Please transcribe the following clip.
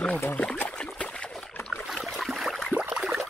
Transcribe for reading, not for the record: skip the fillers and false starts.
No,